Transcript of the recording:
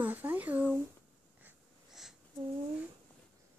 Phải không? Ừ.